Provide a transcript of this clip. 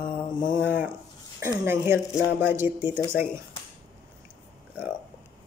Mga nang help na budget dito sa.